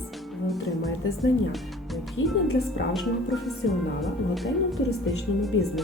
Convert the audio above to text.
Ви отримаєте знання, необхідні для справжнього професіонала в готельно-туристичному бізнесі.